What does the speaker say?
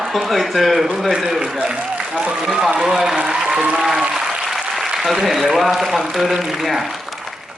เพิ่งเคยเจอเพิ่งเคยเจอเหมือนกันนะตบมือให้ฟังด้วยนะขอบคุณมาก เราจะเห็นเลยว่าสปอนเซอร์เรื่องนี้เนี่ย